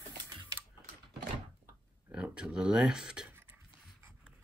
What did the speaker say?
Out to the left.